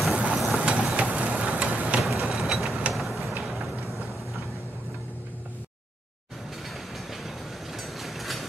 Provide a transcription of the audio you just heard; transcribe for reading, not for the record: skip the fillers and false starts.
(no speech)